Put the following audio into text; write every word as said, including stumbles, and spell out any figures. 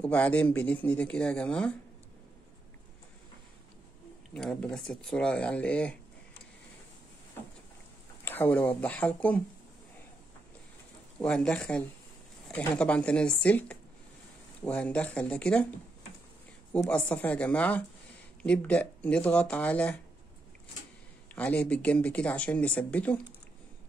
وبعدين بنتني ده كده يا جماعة. يا رب بس الصورة يعني إيه، أحاول أوضحها لكم. وهندخل إحنا طبعا تنال السلك، وهندخل ده كده، وبقصافة يا جماعة نبدأ نضغط على عليه بالجنب كده عشان نثبته.